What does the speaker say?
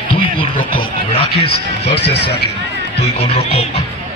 দুই গোলরক্ষক রাকেশ ভার্সেস শাকিল, দুই গোলরক্ষক।